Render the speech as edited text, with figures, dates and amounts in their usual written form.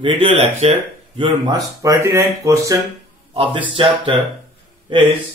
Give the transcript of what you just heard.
Video lecture, your most pertinent question of this chapter is.